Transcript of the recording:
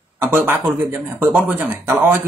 អំពើបាបក៏របៀបអញ្ចឹងដែរ អំពើបុណ្យក៏អញ្ចឹងដែរ តែល្អ។